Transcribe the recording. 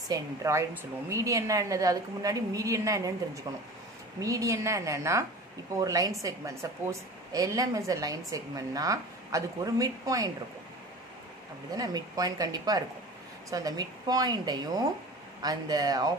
சென்ட்ராய்டுன்னு சொல்லுவோம். மீடியன்னா என்னது? அதுக்கு முன்னாடி மீடியன்னா என்னன்னு தெரிஞ்சுக்கணும். மீடியன்னா என்னன்னா, இப்போ ஒரு line segment, suppose LM is a line செக்மெண்ட்னா அதுக்கு ஒரு மிட் பாயிண்ட் இருக்கும், அப்படிதானே? மிட் பாயிண்ட் கண்டிப்பாக இருக்கும். ஸோ அந்த மிட் பாயிண்ட்டையும் அந்த